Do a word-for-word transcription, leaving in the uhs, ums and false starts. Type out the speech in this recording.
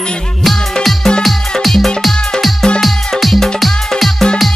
(no speech)